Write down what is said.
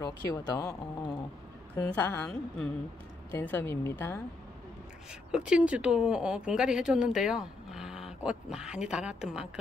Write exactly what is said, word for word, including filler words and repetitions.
키워도 어, 근사한 음, 댄섬입니다. 흑진주도 어, 분갈이 해줬는데요. 아, 꽃 많이 달았던 만큼.